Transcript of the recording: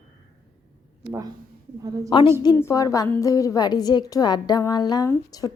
বাহ, ভালো। অনেক দিন পর বান্ধবীর বাড়ি যে একটু আড্ডা মারলাম। ছোট্ট।